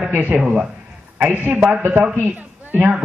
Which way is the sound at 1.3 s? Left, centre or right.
Right.